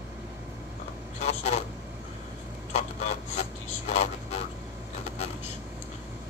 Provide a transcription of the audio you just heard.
Council talked about the DCI report and the breach.